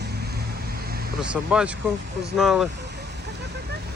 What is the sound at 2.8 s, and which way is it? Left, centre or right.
Vehicle, right.